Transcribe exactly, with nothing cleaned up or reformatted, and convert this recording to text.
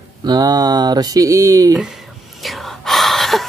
Nah, resiki.